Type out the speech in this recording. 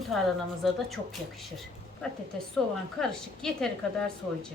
Tarhanamıza da çok yakışır. Patates, soğan karışık yeteri kadar soyacağım.